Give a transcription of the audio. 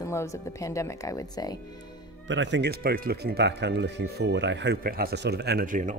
And lows of the pandemic, I would say. But I think it's both looking back and looking forward. I hope it has a sort of energy and